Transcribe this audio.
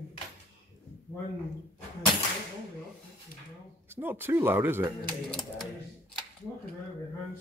One, all the optics as well. It's not too loud, is it?